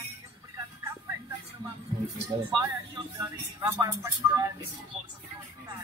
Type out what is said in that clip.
Memberikan comeback, tapi memang upaya shot dari Rafael Pack dan.